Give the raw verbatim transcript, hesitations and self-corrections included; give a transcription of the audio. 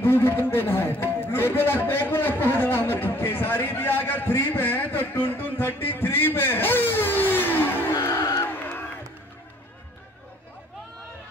Bluetooth देना है। एक लाख एक लाख पहुंच रहा हमर। खेसारी भी अगर थ्री पे है तो टुनटुन थर्टी थ्री पे है।